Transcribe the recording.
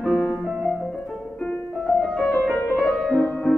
(no speech)